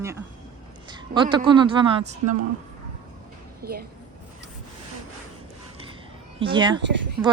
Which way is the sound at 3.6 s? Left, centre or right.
Right.